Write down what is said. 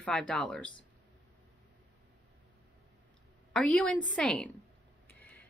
$5. Are you insane?